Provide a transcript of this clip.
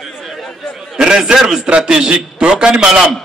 Réserve stratégique. Toyokani malamu?